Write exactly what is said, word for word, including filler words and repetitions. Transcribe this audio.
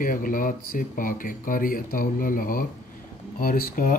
अगलात से पाक है। कारी अताउल्लाह लाहौर। और इसका।